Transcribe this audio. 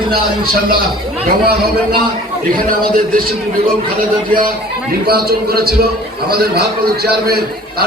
না, ইনশাল্লাহ ব্যবহার হবে না। এখানে আমাদের দেশনেত্রী বেগম খালেদা জিয়া নির্বাচন করেছিল, আমাদের ভারপ্রাপ্ত চেয়ারম্যান। তার।